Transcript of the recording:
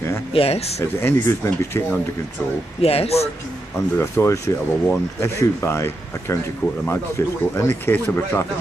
Yeah? Yes. Is that any goods may be taken under control. Yes. Under the authority of a warrant issued by a county court or magistrates court in the case of a traffic